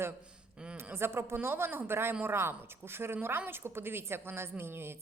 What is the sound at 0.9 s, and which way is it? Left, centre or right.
A woman's voice, right.